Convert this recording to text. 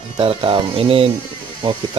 Kita rekam. Ini mau kita.